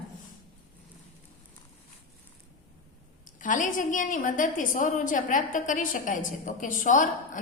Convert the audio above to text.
ખાલી જગ્યાની મદદથી સૌર ઉર્જા પ્રાપ્ત કરી શકાય છે. તો કે સૌર.